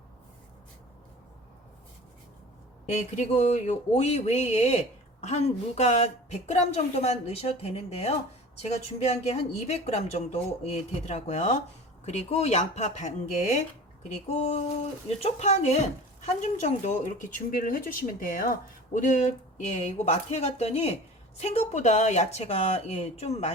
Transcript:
예, 그리고 요 오이 외에 한 무가 100g 정도만 넣으셔도 되는데요. 제가 준비한 게 한 200g 정도 되더라고요. 그리고 양파 반 개, 그리고 요 쪽파는 한 줌 정도 이렇게 준비를 해주시면 돼요. 오늘 이거 마트에 갔더니 생각보다 야채가 좀 많이.